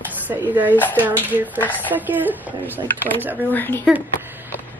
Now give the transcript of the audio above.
Set you guys down here for a second. There's like toys everywhere in here.